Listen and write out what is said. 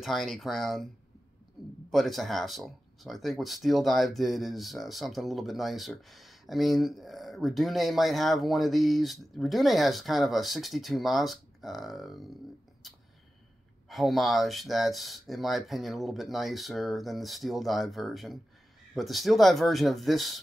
Tiny Crown, but it's a hassle. So I think what Steeldive did is something a little bit nicer. I mean, Rdunae might have one of these. Rdunae has kind of a 62 Mas homage that's, in my opinion, a little bit nicer than the Steeldive version. But the Steeldive version of this